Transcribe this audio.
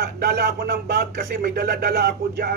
Dala ako ng bag kasi may dala-dala ako dyan.